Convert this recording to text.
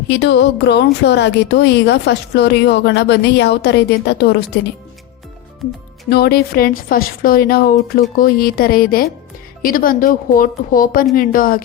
ಇದು ground floor ಆಗಿತ್ತು. ಈಗ ಫಸ್ಟ್ ಫ್ಲೋರಿಗೆ ಹೋಗೋಣ ಬನ್ನಿ, ಯಾವ ಥರ ಇದೆ ಅಂತ ತೋರಿಸ್ತೀನಿ. ನೋಡಿ ಫ್ರೆಂಡ್ಸ್, ಫಸ್ಟ್ ಫ್ಲೋರಿನ ಔಟ್ಲುಕ್ಕು ಈ ಥರ ಇದೆ. ಇದು ಬಂದು ಓಪನ್ ವಿಂಡೋ.